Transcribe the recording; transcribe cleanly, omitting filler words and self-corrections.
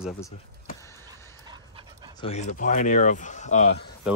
Episode. So he's the pioneer of the